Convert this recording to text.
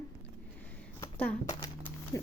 Так.